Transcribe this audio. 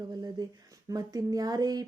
ಮಾತ್ರವಲ್ಲದೆ ಮತ್ತಿನ್ಯಾರೇ ಈ.